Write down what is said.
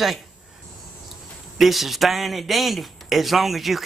This is fine and dandy as long as you